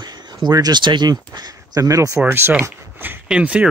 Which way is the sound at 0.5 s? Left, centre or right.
Right.